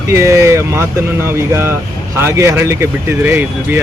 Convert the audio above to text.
ಮಾತನ್ನು ನಾವೀಗ ಹಾಗೆ ಹರಡಲಿಕ್ಕೆ ಬಿಟ್ಟಿದ್ರೆ it will be.